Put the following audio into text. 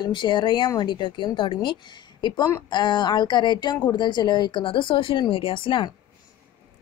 Share ചെയ്യാൻ വേണ്ടിയിട്ടൊക്കെയും തുടങ്ങി. ഇപ്പം ആൾക്കാർ ഏറ്റവും കൂടുതൽ ചിലവഴിക്കുന്നത് സോഷ്യൽ മീഡിയാസിലാണ്.